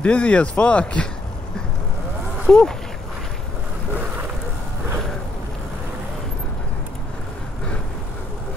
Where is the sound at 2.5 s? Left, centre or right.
Left.